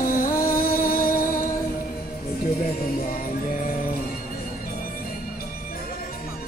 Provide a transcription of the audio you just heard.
你做咩咁爛啫？